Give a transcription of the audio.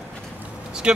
Let's give